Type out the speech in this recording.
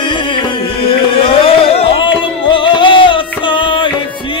Almasa.